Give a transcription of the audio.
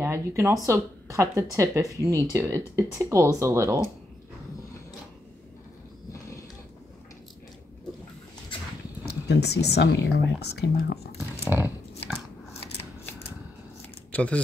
Yeah, you can also cut the tip if you need to. It tickles a little. You can see some earwax came out. So this